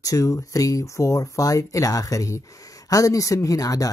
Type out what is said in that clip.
2، 3، 4، 5 إلى اخره. هذا اللي نسميهن اعداد.